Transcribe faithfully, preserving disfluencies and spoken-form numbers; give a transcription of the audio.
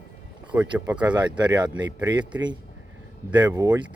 Хочу показати зарядний пристрій DeWalt.